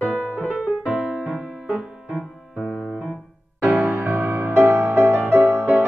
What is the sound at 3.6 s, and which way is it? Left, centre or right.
Music, right.